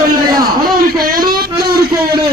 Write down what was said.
நடவடிக்கை எடு, நடவடிக்கை எடு.